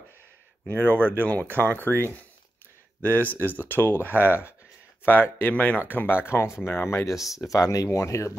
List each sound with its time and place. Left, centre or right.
0.7 s speech: left
3.0 s speech: left
7.3 s speech: left